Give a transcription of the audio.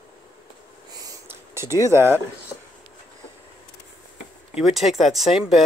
To do that, you would take that same bit.